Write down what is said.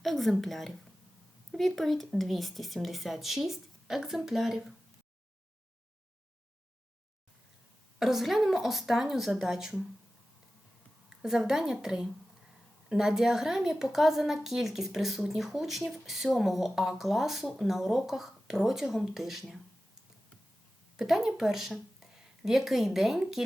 Екземплярів. Відповідь: 276 екземплярів. Розглянемо останню задачу. Завдання 3. На діаграмі показана кількість присутніх учнів 7 А класу на уроках протягом тижня. Питання перше. В який день